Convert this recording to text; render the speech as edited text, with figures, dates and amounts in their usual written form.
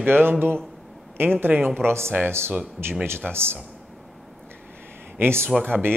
Chegando, entre em um processo de meditação. Em sua cabeça,